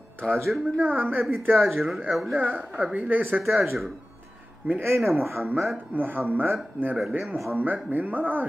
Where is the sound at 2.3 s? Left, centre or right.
Right.